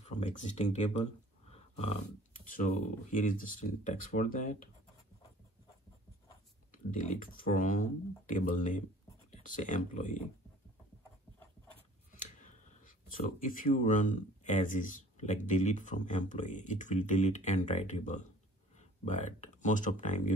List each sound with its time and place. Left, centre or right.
0.0 s speech: left
6.9 s speech: left
12.2 s speech: left